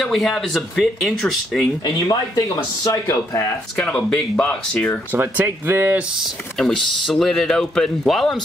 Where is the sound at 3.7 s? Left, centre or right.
Centre.